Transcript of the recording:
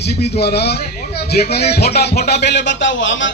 JCB દ્વારા જે કંઈ ફોટા ફોટા પેલે બતાવો આમાં.